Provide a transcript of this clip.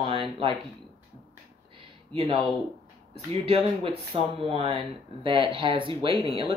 Like, you know, you're dealing with someone that has you waiting. It looks